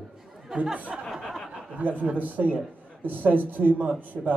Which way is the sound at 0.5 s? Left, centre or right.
Centre.